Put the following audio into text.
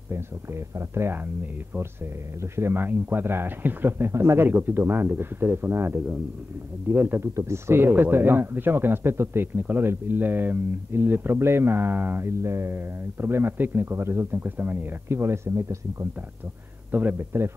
Penso che fra 3 anni forse riusciremo a inquadrare il problema. E magari con più domande, con più telefonate, diventa tutto più scorrevole. Sì, questo è no? Diciamo che è un aspetto tecnico. Allora il problema tecnico va risolto in questa maniera. Chi volesse mettersi in contatto dovrebbe telefonare.